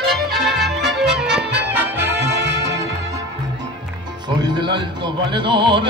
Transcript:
Soy del alto valedor.